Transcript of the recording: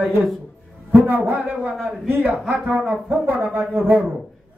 Yesu. Kuna wale wanalia hata wanafungwa na manyororo.